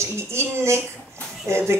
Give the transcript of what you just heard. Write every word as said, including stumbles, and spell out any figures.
I innych.